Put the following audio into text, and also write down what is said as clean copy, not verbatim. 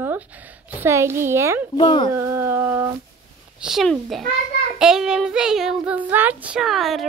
Söyleyeyim. Şimdi evimize yıldızlar çağır.